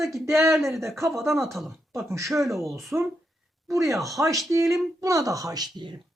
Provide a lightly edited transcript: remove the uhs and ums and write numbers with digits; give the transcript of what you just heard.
Buradaki değerleri de kafadan atalım. Bakın şöyle olsun. Buraya h diyelim. Buna da h diyelim.